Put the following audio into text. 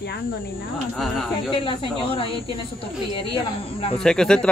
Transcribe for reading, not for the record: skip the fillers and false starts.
Ni nada. Es que la señora ahí tiene su tortillería. O sea que usted